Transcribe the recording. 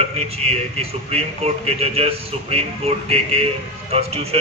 रखनी चाहिए कि सुप्रीम कोर्ट के जजेस सुप्रीम कोर्ट के कॉन्स्टिट्यूशन।